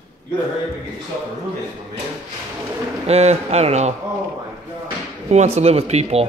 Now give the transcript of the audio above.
You got to hurry up and get yourself a roommate, my man. I don't know. Oh my God. Who wants to live with people?